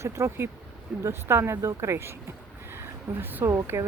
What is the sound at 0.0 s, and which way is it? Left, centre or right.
Speech, right.